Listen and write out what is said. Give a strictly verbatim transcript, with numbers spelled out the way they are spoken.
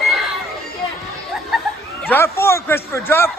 Drive forward, Christopher. Drive.